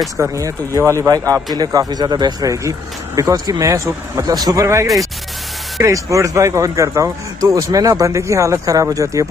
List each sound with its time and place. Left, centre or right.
0.2 s speech: right
3.2 s speech: right
5.8 s speech: right